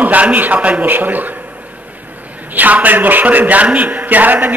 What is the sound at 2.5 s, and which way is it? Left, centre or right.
A man's voice, right.